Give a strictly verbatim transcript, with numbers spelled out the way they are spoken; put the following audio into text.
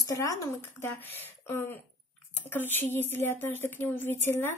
Ресторану мы когда, э, короче, ездили однажды к нему в ветеринар.